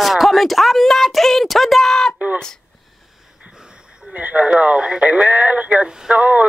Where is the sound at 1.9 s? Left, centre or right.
Centre.